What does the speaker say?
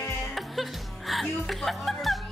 Euphoria.